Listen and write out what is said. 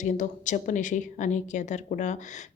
జరిగిందో చెప్పు నిషి అని కేదార్ కూడా.